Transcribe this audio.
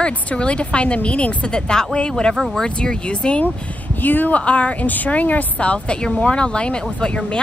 To really define the meaning so that that way, whatever words you're using, you are ensuring yourself that you're more in alignment with what you're